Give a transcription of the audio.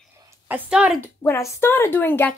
When I started doing gacha.